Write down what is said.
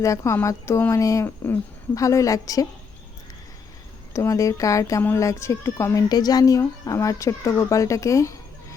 দেখো আমার তো মানে ভালোই লাগছে। তোমাদের কার কেমন লাগছে একটু কমেন্টে জানিও আমার ছোট্ট গোপালটাকে।